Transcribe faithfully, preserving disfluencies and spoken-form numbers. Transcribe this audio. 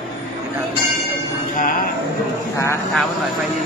ช้า ช้าช้าไปหน่อยไฟนี้